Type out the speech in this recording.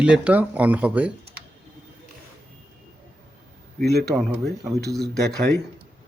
রিলেটা on হবে, রিলেটা on হবে। আমি একটু যদি দেখাই।